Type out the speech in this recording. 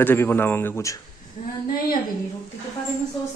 भी बनावांगे कुछ। नहीं, अभी नहीं रोटी के बारे में सोच।